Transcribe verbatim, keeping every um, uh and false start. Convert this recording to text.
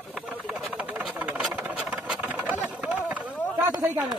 چاچا صحیح کر۔